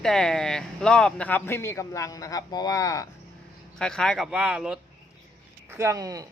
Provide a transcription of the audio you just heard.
แต่รอบนะครับไม่มีกำลังนะครับ เพราะว่า คล้ายๆกับว่ารถ เครื่อง